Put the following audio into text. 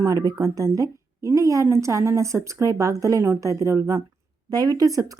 ಮಾಡಬೇಕು ಅಂತಂದರೆ, ಇನ್ನು ಯಾರು ನನ್ನ ಚಾನಲ್ನ ಸಬ್ಸ್ಕ್ರೈಬ್ ಆಗದಲ್ಲೇ ನೋಡ್ತಾ ಇದ್ದೀರಲ್ವಾ, ದಯವಿಟ್ಟು ಸಬ್ಸ್ಕ್ರೈಬ್.